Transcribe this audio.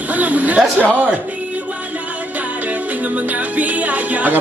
That shit hard. I got